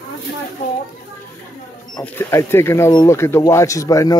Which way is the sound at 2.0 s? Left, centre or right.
Centre.